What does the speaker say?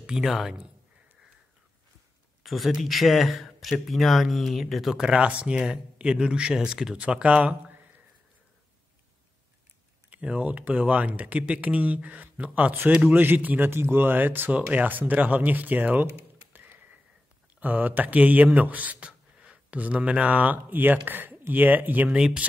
Přepínání. Co se týče přepínání, jde to krásně, jednoduše, hezky to cvaká. Jo, odpojování taky pěkný. No a co je důležitý na té gole, co já jsem teda hlavně chtěl, tak je jemnost. To znamená, jak je jemný.